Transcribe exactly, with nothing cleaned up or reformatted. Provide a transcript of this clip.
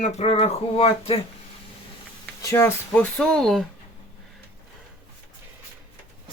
Прорахувати час посолу.